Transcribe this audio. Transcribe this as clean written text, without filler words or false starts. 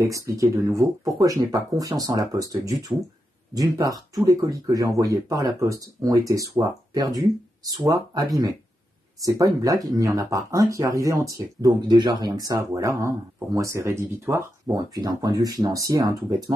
Expliquer de nouveau pourquoi je n'ai pas confiance en la Poste du tout. D'une part, tous les colis que j'ai envoyés par la Poste ont été soit perdus, soit abîmés. C'est pas une blague, il n'y en a pas un qui est arrivé entier. Donc déjà, rien que ça, voilà, hein, pour moi c'est rédhibitoire. Bon, et puis d'un point de vue financier, hein, tout bêtement,